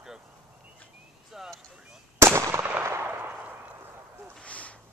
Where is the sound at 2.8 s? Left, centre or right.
Right.